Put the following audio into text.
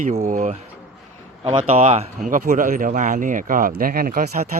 อยู่ อบตผมก็พูดว่าเออเดี๋ยวมาเนี่ยก็ได้แค่นั้นก็ถ้า